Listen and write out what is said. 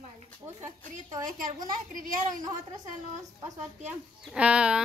Puso escrito, es que algunas escribieron y nosotros se nos pasó el tiempo. Ah.